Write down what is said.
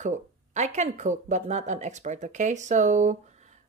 cook. I can cook, but not an expert, okay? So